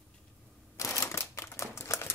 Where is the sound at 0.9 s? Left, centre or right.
Left.